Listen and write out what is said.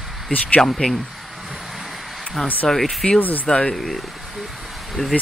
This jumping. So it feels as though this